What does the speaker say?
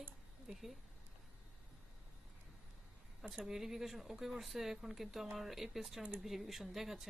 দেখি। আচ্ছা, ভেরিফিকেশন ওকে করছে। এখন কিন্তু আমার এই পেজটার মধ্যে ভেরিফিকেশন দেখাচ্ছে।